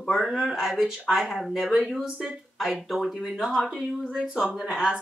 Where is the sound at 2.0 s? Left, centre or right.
Right.